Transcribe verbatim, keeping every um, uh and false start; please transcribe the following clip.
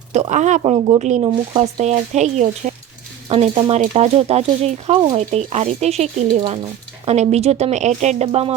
તો આ આપણો ગોટલીનો મુખવાસ તૈયાર થઈ ગયો છે અને તમારે તાજો તાજો જે ખાવો હોય તે આ રીતે શેકી લેવાનો. અને બીજો તમે એરટાઈટ ડબ્બામાં.